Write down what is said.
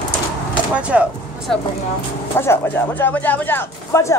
Watch out. Watch out, Bruno. Watch out, watch out, watch out, watch out, watch out. Watch out.